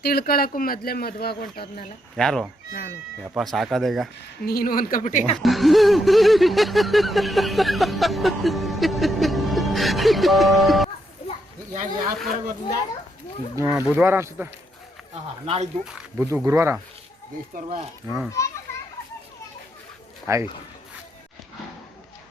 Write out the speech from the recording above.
ತಿಳ್ಕೊಳಕ್ಕೂ ಮೊದ್ಲೇ ಮದ್ವಾಗ ಹೊಂಟೋದ್ನಲ್ಲ. ಯಾರು? ನಾನು. ಯಪ್ಪ, ಸಾಕಾದ ಈಗ. ನೀನು ಅನ್ಕೊಬಿಟ್ಟಿ. ಬುಧವಾರ ಅನ್ಸುತ್ತೆ. ನಾಳಿದ್ದು. ಗುರುವಾರ. ಹಾಂ, ಆಯ್.